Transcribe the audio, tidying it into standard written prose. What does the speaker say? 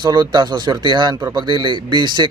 Sulod ta so swertihan, pero pag dili basic.